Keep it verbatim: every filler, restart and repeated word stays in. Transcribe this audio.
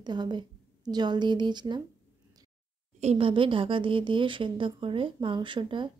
হবে। জল দিয়ে দিয়েছিলাম। এইভাবে ঢাকা দিয়ে দিয়ে সেদ্ধ করে মাংসটা।